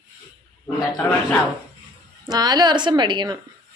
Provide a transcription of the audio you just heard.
എത്ര വർഷമാവും? 4 വർഷം പഠിക്കണം.